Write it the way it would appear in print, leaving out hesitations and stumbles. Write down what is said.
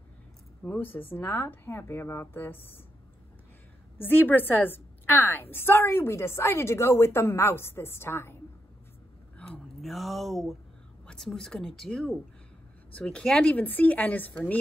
Moose is not happy about this. Zebra says, I'm sorry we decided to go with the mouse this time. Oh no, what's Moose gonna do? So we can't even see N is for